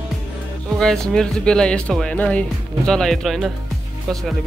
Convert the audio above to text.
So guys, मेरो चाहिँ बेला यस्तो भएन है, हुन्छ होला यत्रो होइन, कसैले।